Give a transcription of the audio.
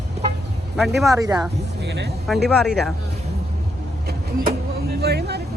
വണ്ടി മാറിയില്ലാ? വണ്ടി മാറിയില്ലാ?